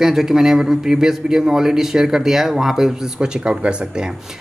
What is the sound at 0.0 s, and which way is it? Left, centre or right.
A man's voice, centre.